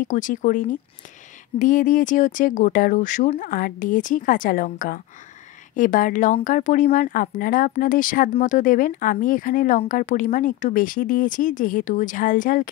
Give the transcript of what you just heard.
কুচি করিনি। দিয়ে দিয়েছি হচ্ছে গোটা রসুন আর দিয়েছি কাঁচা লঙ্কা। এবার লঙ্কার পরিমাণ আপনারা আপনাদের স্বাদ মতো দেবেন। আমি এখানে লঙ্কার পরিমাণ একটু বেশি দিয়েছি, যেহেতু ঝাল ঝাল।